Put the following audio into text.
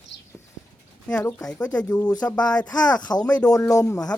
เนี่ยลูกไก่ก็จะอยู่สบายถ้าเขาไม่โดนลมอะครับ